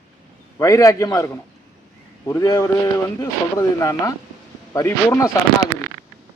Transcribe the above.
வைராக்கியமாக இருக்கணும். குருதேவர் வந்து சொல்கிறது என்னன்னா பரிபூர்ண சரணாகதி.